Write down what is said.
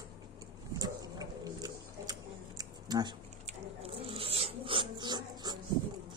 Nice.